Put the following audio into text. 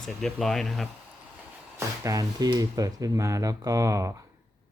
เสร็จเรียบร้อยนะครับ จากการที่เปิดขึ้นมาแล้วก็